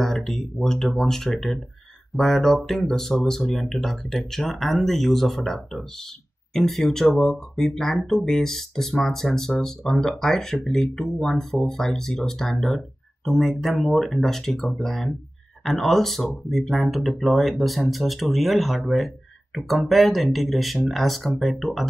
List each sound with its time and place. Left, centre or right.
0.0 s speech: centre